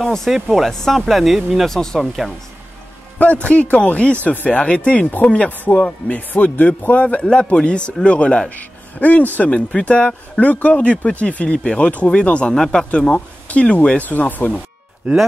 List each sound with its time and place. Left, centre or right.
0.0 s speech: centre
1.8 s speech: centre
3.2 s speech: left
9.7 s speech: centre
12.9 s speech: centre